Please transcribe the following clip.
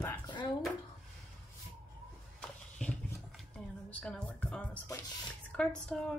Background. And I'm just gonna work on this white piece of cardstock.